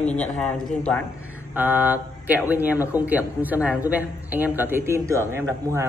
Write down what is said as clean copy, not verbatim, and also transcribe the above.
Mình nhận hàng thì thanh toán. Kẹo bên em là không kiểm không xâm hàng giúp em. Anh em cảm thấy tin tưởng em đặt mua hàng.